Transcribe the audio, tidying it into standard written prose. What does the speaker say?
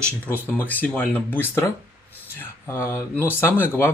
Очень просто, максимально быстро. Но самое главное,